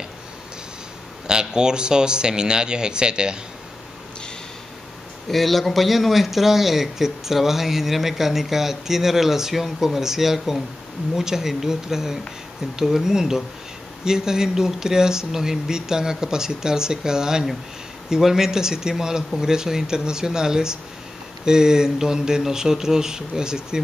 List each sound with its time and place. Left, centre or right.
1.2 s speech: centre
5.3 s speech: centre